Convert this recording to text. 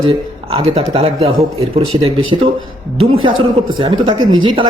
যে আগে তাকে তালাক দেওয়া হোক, এরপরে সে দেখবে। সে তো দুমুখী আচরণ করতেছে। আমি তো তাকে নিজেই তালাক।